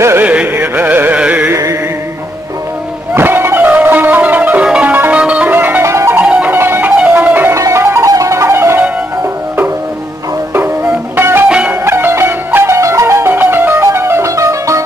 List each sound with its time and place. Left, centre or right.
0.2 s music: centre
1.5 s music: right
3.2 s music: right; by 4.9 s centre
4.9 s music: right
6.2 s music: centre
6.5 s music: right
7.5 s music: right
10.5 s music: right
11.4 s music: centre
11.8 s music: right
12.7 s music: right
13.3 s music: right